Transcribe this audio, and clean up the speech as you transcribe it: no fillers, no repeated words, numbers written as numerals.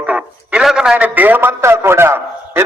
ఇలాగ ఆయన దేహమంతా కూడా.